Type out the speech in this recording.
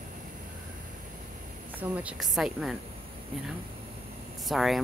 So much excitement, you know? Sorry, I'm